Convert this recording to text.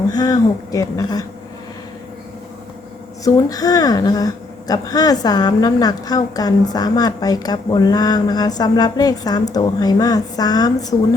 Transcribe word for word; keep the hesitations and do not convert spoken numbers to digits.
ห้าหกเจ็ด นะคะ ศูนย์ห้า นะคะ กับ ห้าสาม น้ำหนักเท่ากันสามารถไปกับบนล่างนะคะสำหรับเลข สาม ตัวไหมาสามศูนย์